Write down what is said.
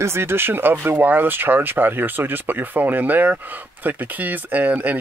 Is the addition of the wireless charge pad here. So you just put your phone in there, take the keys and any